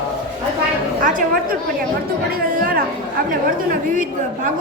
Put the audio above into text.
આ છે વર્તુળ પડિયા. વર્તુળ પડિયા દ્વારા આપણે વર્તુળના વિવિધ ભાગો.